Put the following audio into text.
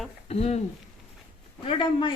ನೋಡಮ್ಮ.